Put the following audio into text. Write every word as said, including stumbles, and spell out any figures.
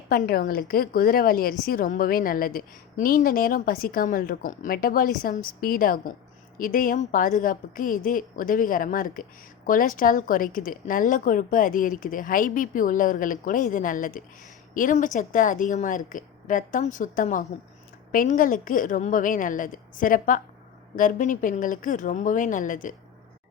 பண்ணுறவங்களுக்கு குதிரைவாலி அரிசி ரொம்பவே நல்லது. நீண்ட நேரம் பசிக்காமல் இருக்கும். மெட்டபாலிசம் ஸ்பீடாகும். இதயம் பாதுகாப்புக்கு இது உதவிகரமாக இருக்குது. கொலஸ்ட்ரால் குறைக்குது. நல்ல கொழுப்பு அதிகரிக்குது. ஹை பிபி உள்ளவர்களுக்கு கூட இது நல்லது. இரும்பு சத்து அதிகமாக இருக்குது. ரத்தம் சுத்தமாகும். பெண்களுக்கு ரொம்பவே நல்லது. சிறப்பாக கர்ப்பிணி பெண்களுக்கு ரொம்பவே நல்லது.